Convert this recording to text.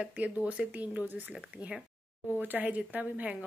लगती है, 2 से 3 डोजेस लगती हैं, तो चाहे जितना भी महंगा।